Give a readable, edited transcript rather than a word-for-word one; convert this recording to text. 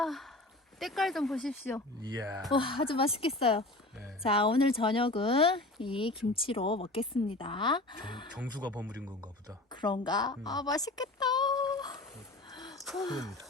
때깔 좀 보십시오. 이야. 와, 아주 맛있겠어요. 네. 자, 오늘 저녁은 이 김치로 먹겠습니다. 정수가 버무린 건가 보다. 그런가? 아, 맛있겠다. 그럽니다.